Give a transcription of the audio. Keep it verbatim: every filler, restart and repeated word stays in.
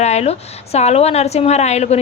రాయలు సాలువ నరసింహరాయలు గురించి.